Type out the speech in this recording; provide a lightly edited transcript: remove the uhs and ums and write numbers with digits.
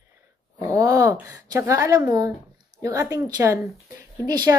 Oo. Tsaka alam mo, yung ating tiyan, hindi siya